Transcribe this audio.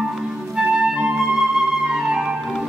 (no speech)